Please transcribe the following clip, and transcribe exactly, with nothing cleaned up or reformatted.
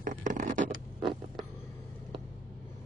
(no speech)